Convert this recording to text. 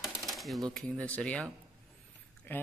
You looking the serial.